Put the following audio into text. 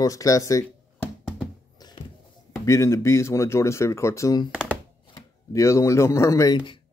Course, classic. Beauty and the Beast, one of Jordan's favorite cartoons. The other one, Little Mermaid.